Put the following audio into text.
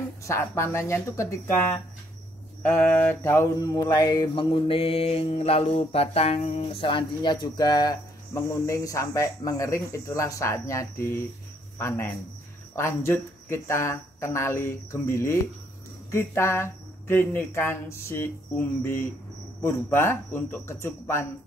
Saat panennya itu ketika daun mulai menguning, lalu batang selanjutnya juga menguning sampai mengering, itulah saatnya dipanen. Lanjut kita kenali gembili, kita ginikan si umbi purba untuk kecukupan.